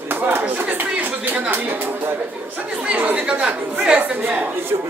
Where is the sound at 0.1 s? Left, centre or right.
Right.